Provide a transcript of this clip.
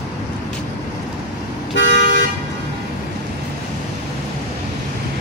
(no speech)